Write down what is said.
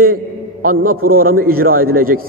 Anma programı icra edilecek.